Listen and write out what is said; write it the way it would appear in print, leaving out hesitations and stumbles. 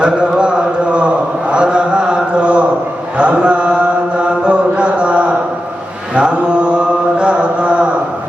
Bhagavato arahato sammāsambuddhassa. Namo tassa